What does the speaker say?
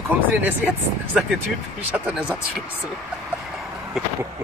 Kommen Sie denn erst jetzt? Sagt der Typ, ich hatte einen Ersatzschlüssel.